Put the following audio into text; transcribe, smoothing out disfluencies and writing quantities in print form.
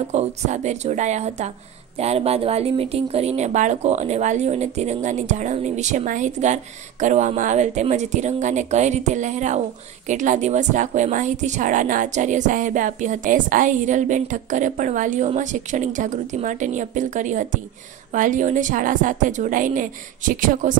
ઉત્સાહભેર જોડાયા હતા. ત્યારબાદ વાલી મિટિંગ કરીને બાળકો અને વાલીઓને તિરંગાની જાળવણી વિશે માહિતગાર કરવામાં આવેલ, તેમજ તિરંગાને કઈ રીતે લહેરાવો, કેટલા દિવસ રાખવો એ માહિતી શાળાના આચાર્ય સાહેબે આપી હતી. એસઆઈ હિરલબેન ઠક્કરે પણ વાલીઓમાં શૈક્ષણિક જાગૃતિ માટેની અપીલ કરી હતી. વાલીઓને શાળા સાથે જોડાઈને શિક્ષકો.